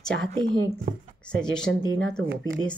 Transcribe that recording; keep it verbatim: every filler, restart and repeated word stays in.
चाहते हैं सजेशन देना तो वो भी दे।